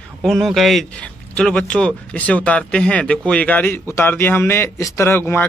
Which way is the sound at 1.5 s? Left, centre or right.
Centre.